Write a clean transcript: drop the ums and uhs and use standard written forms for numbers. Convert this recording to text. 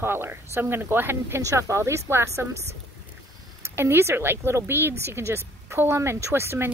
Taller. So I'm going to go ahead and pinch off all these blossoms. And these are like little beads. You can just pull them and twist them in.